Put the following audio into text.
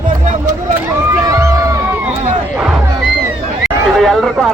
ಇದು ಎಲ್ರಿಗೂ.